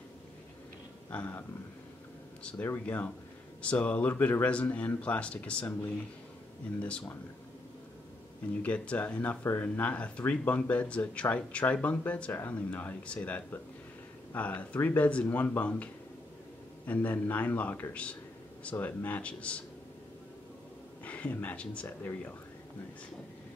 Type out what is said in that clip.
So there we go. So a little bit of resin and plastic assembly in this one. And you get enough for three bunk beds, tri bunk beds, or I don't even know how you can say that, but three beds in one bunk, and then 9 lockers. So it matches. Matching set. There we go. Nice.